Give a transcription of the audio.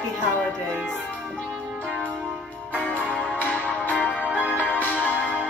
Happy holidays.